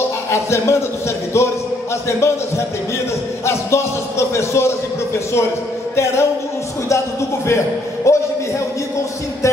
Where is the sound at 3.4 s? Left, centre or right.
Left.